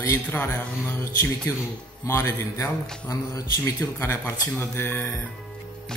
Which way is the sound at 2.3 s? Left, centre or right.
Left.